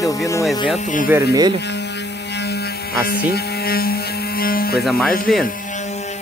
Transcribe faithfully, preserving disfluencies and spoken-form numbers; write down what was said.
Eu vi num evento um vermelho assim, coisa mais linda.